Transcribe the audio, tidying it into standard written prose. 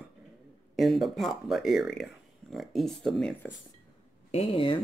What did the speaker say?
in the Poplar area, like east of Memphis. And